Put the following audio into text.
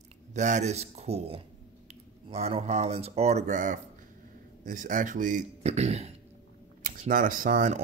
That is cool. Lionel Hollins autograph. It's actually, it's not a signed